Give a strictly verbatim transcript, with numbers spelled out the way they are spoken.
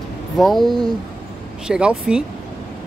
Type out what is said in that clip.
Vão chegar ao fim.